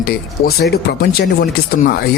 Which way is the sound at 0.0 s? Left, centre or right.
Left.